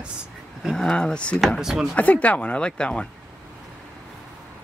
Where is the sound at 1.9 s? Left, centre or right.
Centre.